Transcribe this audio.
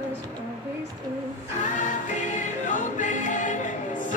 Always do. I've been hoping.